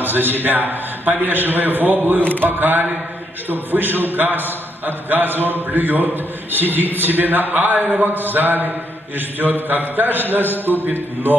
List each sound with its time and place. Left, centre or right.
0.0 s a man's voice: right